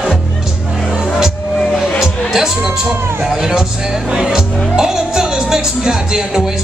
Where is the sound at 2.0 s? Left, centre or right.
Centre.